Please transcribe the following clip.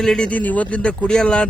ಹಿಡಿತೀನಿ, ಇವತ್ತಿಂದ ಕುಡಿಯಲ್ಲ.